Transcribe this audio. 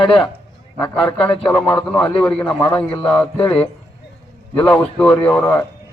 ನಾ ಕಾರ್ಖಾನೆ ಚಾಲೂ ಮಾಡಿದ್ನು ಅಲ್ಲಿವರೆಗೆ ನಾ ಮಾಡಂಗಿಲ್ಲ ಅಂತೇಳಿ ಜಿಲ್ಲಾ ಉಸ್ತುವಾರಿ ಅವರ.